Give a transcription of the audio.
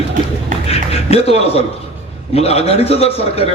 हे तुम्हाला सांगतो. मग आघाडीचं जर सरकार.